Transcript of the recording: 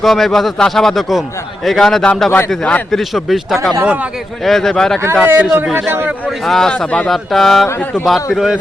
কম, এই বছর চাষাবাদও কম, এই কারণে দামটা বাড়তেছে। 3820 টাকা মন। এই যে বাইরে কিন্তু 3820। আচ্ছা, বাজারটা একটু বাড়তি রয়েছে।